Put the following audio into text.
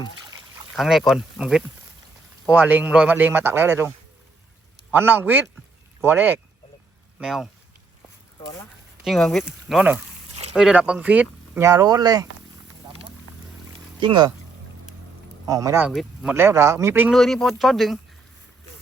ครั้งแรกก่อนบังวิทย์ เพราะว่าเลงรอยมาเลงมาตักแล้วเลยตรง อ๋อน้องวิทย์ตัวแรก แมว จริงเหรอวิทย์ร้อนเหรอเฮ้ยระดับบังฟิตอย่าร้อนเลย จริงเหรอ อ๋อไม่ได้บังวิทย์หมดแล้วเหรอมีปลิงเลยนี่พอช้อนถึง